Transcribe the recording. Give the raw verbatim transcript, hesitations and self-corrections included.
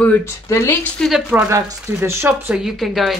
Put the links to the products to the shop so you can go and